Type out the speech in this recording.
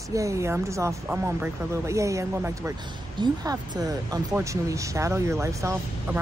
Yeah, I'm just off. I'm on break for a little bit. Yeah, I'm going back to work. You have to, unfortunately, shadow your lifestyle around.